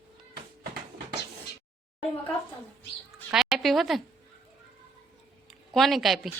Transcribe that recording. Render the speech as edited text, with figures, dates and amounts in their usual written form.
કાપતા. કાપી હોત ને? કોને કાપી?